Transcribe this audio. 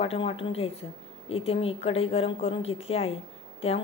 वाटण वाटून घ्यायचं. इथे मी कढई गरम करून घेतली आहे.